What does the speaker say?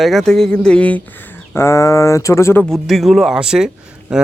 জায়গা থেকে কিন্তু এই ছোটো ছোটো বুদ্ধিগুলো আসে।